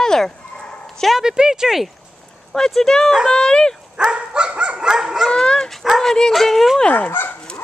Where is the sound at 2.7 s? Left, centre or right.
Centre.